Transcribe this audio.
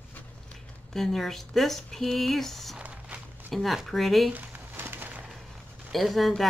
Then there's this piece. Isn't that pretty? Isn't that